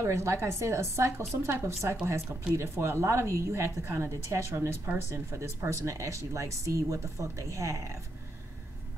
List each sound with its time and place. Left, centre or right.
0.0 s a woman's voice: right